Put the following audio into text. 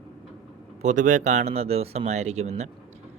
പൊതുവെ കാണുന്ന ദിവസമായിരിക്കുമെന്ന്.